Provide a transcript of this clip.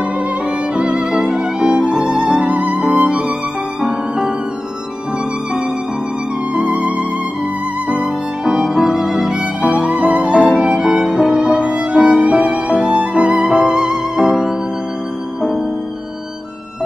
(no speech)